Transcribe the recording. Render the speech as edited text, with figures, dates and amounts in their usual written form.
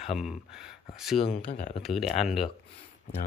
Hầm xương, tất cả các thứ để ăn được.